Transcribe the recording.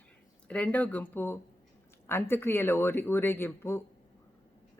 రెండవ గుంపు అంత్యక్రియల ఊరేగింపు.